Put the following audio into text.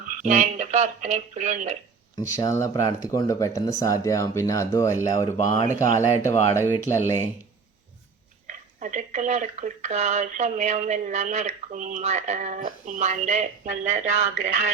ഞാൻ എന്റെ പ്രാർത്ഥന എപ്പോഴും ഉണ്ട്. ഇൻഷാല്ല പ്രാർത്ഥിക്കൊണ്ട് പെട്ടെന്ന് സാധ്യമാവും. പിന്നെ അതുമല്ല, ഒരുപാട് കാലമായിട്ട് വാടക വീട്ടിലല്ലേ. അതൊക്കെ നടക്കും, സമയമാവുമ്പോ എല്ലാം നടക്കും. ഉമ്മാന്റെ നല്ലൊരു ആഗ്രഹമാണ്.